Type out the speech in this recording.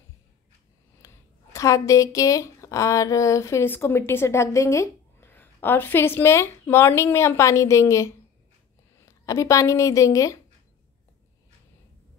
खाद दे के और फिर इसको मिट्टी से ढक देंगे और फिर इसमें मॉर्निंग में हम पानी देंगे, अभी पानी नहीं देंगे।